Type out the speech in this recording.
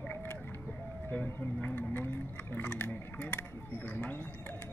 7:29 in the morning, Sunday, May 5th, Cinco de Mayo.